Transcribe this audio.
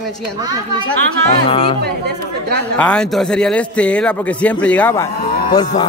Ajá, sí, pues de eso se trata. Ah, entonces sería la Estela, porque siempre llegaba. Por favor.